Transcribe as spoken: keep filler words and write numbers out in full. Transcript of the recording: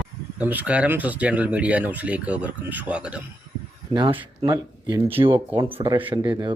നമസ്കാരം, S general media ന്യൂസിലേക്ക് ഏവർക്കും സ്വാഗതം. National N G O കോൺഫെഡറേഷന്റെ.